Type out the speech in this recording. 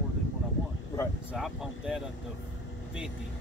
Than what I want. Right. So I pumped that up to 50.